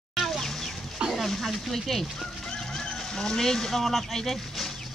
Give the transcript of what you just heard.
ដល់ហៅជួយគេមកលេងទៅដល់អត់អីទេ។